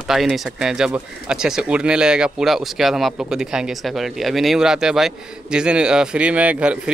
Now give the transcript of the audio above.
बता ही नहीं सकते हैं। जब अच्छे से उड़ने लगेगा पूरा उसके बाद हम आप लोग को दिखाएंगे इसका क्वालिटी। अभी नहीं उड़ाते हैं भाई, जिस दिन फ्री